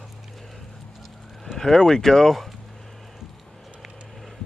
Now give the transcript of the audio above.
There we go.